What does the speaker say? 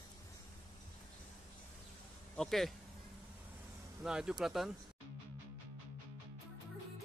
Oke. Nah, itu kelihatan.